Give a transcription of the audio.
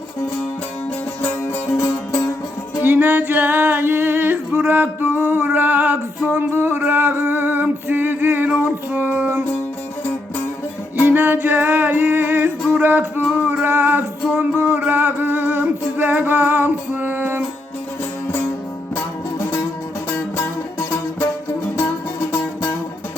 İneceğiz durak durak, son durağım sizin olsun. İneceğiz durak durak, son durağım size kalsın.